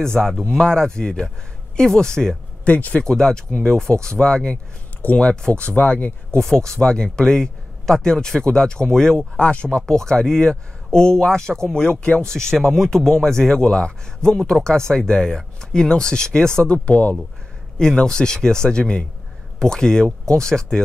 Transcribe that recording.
Maravilha. E você, tem dificuldade com o meu Volkswagen, com o app Volkswagen, com o Volkswagen Play? Tá tendo dificuldade como eu? Acha uma porcaria? Ou acha como eu que é um sistema muito bom, mas irregular? Vamos trocar essa ideia. E não se esqueça do Polo. E não se esqueça de mim, porque eu, com certeza,